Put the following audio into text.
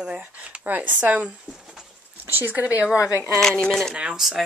Right, so she's going to be arriving any minute now, so.